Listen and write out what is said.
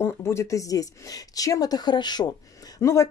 он будет и здесь. Чем это хорошо? Ну,